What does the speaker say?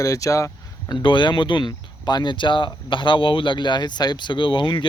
शेतकऱ्याच्या डोळ्यामधून पाण्याच्या धारा वाहू लागल्या आहेत. साहेब, सगळं वाहून गेलं.